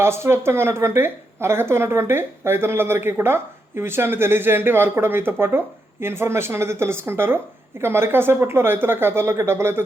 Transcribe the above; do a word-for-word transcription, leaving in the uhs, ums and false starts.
రాష్ట్ర వ్యాప్తంగా ఉన్నటువంటి అర్హత ఉన్నటువంటి రైతులందరికీ కూడా ఈ విషయాన్ని తెలియజేయండి. వారు కూడా మీతో పాటు ఈ ఇన్ఫర్మేషన్ అనేది తెలుసుకుంటారు. ఇక మరి కాసేపట్లో రైతుల ఖాతాల్లోకి డబ్బులు అయితే.